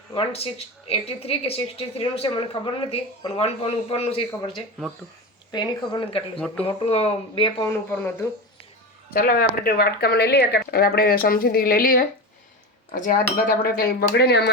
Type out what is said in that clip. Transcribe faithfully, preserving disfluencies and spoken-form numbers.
One six eighty three કે sixty થ્રીનું છે, મને ખબર નથી, પણ વન પાઉન્ડ ઉપરનું છે એ ખબર છે. મોટું. તો એની ખબર નથી કેટલું છે. મોટું બે પાઉન્ડ ઉપરનું હતું. ચાલો, હવે આપણે વાટકામાં લઈ લઈએ. હવે આપણે ચમચીથી લઈ લઈએ. હજી હાથ બાત આપણે કંઈ બગડે ને આમાં.